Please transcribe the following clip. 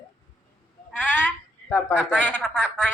പപ്പായ.